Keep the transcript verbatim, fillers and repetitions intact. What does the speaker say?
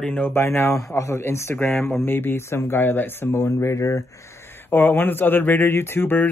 Already know by now off of Instagram, or maybe some guy like Samoan Raider or one of those other Raider YouTubers.